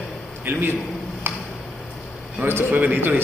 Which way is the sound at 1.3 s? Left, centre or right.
Right.